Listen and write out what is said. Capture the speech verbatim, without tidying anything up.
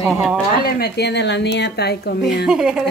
Dale, me tiene la nieta ahí comiendo.